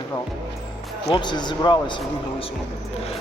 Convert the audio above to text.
Грав. Хлопці зібралися і виграли сьогодні.